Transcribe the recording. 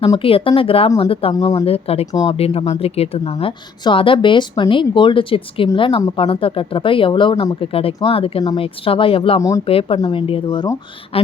நமக்கு எத்தனை கிராம் வந்து தங்கம் வந்து கிடைக்கும் அப்படின்ற மாதிரி கேட்டிருந்தாங்க. ஸோ அதை பேஸ் பண்ணி கோல்டு சிட் ஸ்கீமில் நம்ம பணத்தை கட்டுறப்ப எவ்வளோ நமக்கு கிடைக்கும், அதுக்கு நம்ம எக்ஸ்ட்ராவாக எவ்வளோ அமௌண்ட் பே பண்ண வேண்டியது வரும். அண்ட்